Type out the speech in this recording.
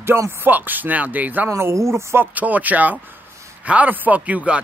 Dumb fucks nowadays. I don't know who the fuck taught y'all, how the fuck you got